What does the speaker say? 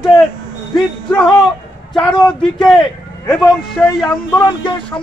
বিদ্রোহ চারদিকে এবং সেই আন্দোলনকে।